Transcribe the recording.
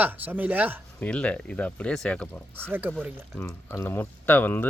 சமையலா? இல்லை, இதை அப்படியே சேர்க்க போகிறோம். சேர்க்க போகிறீங்க. அந்த முட்டை வந்து.